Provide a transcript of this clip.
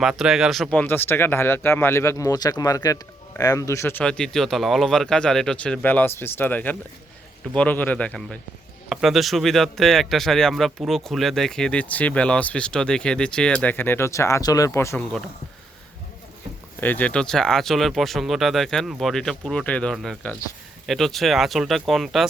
মাত্র 1150 টাকা, ঢাকা মালিবাগ মৌচাক মার্কেট N206 তৃতীয় তলা, অল ওভার কাজ। আর এটা হচ্ছে ব্লাউজ পিসটা দেখেন, একটু বড় করে দেখেন ভাই। আপনাদের সুবিধার্থে একটা শাড়ি আমরা পুরো খুলে দেখিয়ে দিচ্ছি, ব্লাউজ পিসটাও দেখিয়ে দিচ্ছি। দেখেন এটা হচ্ছে আঁচলের প্রসঙ্গটা, এই যে এটা হচ্ছে আঁচলের প্রসঙ্গটা দেখেন, বডিটা পুরোটা এই ধরনের কাজ। এটা হচ্ছে আঁচলটা কন্ট্রাস্ট।